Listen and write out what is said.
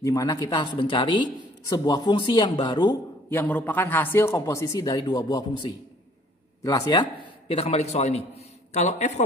Di mana kita harus mencari sebuah fungsi yang baru yang merupakan hasil komposisi dari dua buah fungsi. Jelas ya? Kita kembali ke soal ini. Kalau f,